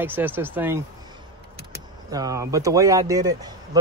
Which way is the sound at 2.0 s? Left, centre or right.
Centre.